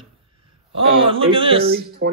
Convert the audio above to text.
Oh, and look at this.